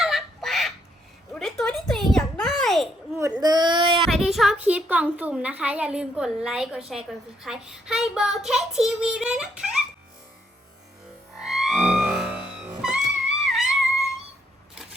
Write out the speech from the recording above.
รักมาก หนูได้ตัวที่ตัวเองอยากได้หมดเลยอะใครที่ชอบคลิปกล่องสุ่มนะคะ อย่าลืมกดไลค์ กดแชร์ กด subscribe ให้โบเคทีวีด้วยนะคะ